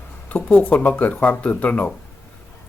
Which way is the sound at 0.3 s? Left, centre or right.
Left.